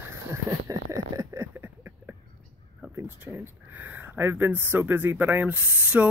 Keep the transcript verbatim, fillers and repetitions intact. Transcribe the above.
Nothing's changed. I've been so busy, but I am so